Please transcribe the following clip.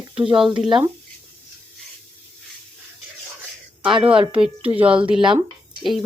একটু জল দিলাম, আরও অল্প একটু জল দিলাম। এই।